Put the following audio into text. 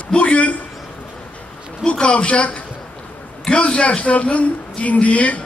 Bugün bu kavşak gözyaşlarının dindiği.